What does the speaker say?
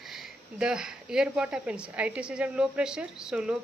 The here what happens, ITCZ low pressure, so low